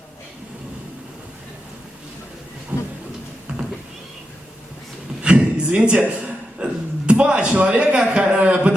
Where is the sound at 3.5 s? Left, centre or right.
Centre.